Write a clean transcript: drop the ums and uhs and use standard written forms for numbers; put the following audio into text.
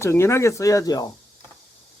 정연하게 써야죠.